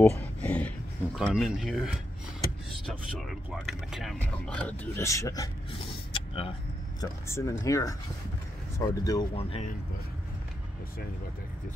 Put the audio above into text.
And climb in here. Stuff sort of blocking the camera. I don't know how to do this shit. So sitting in here, it's hard to do with one hand, but I was saying about that this.